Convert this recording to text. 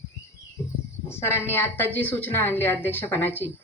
सरांनी आता जी सूचना आणली अध्यक्षपणाची.